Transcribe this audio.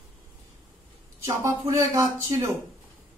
চাঁপা ফুলের গাছ ছিল।